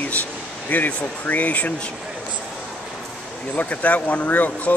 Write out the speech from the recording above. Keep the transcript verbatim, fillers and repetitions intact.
These beautiful creations. If you look at that one real close.